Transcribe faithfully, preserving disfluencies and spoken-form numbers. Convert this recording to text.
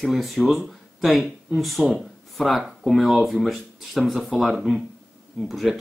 Silencioso, tem um som fraco, como é óbvio, mas estamos a falar de um, um projetor.